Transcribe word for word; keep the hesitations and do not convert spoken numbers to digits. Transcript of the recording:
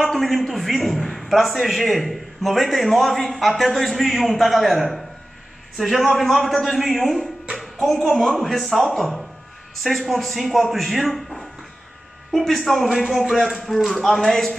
quatro milímetros Vini para C G noventa e nove até dois mil e um, tá, galera? C G noventa e nove até dois mil e um, com comando, ressalto, ó, seis ponto cinco alto giro. O pistão vem completo por anéis.